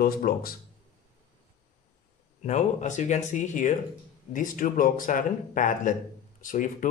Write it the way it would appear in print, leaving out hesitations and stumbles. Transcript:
Those blocks. Now as you can see here, these two blocks are in parallel. So if two